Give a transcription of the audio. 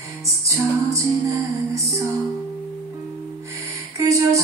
스쳐 지나갔어. 그저.